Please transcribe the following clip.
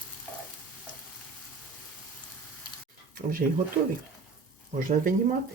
Вже й готові. Можна винімати.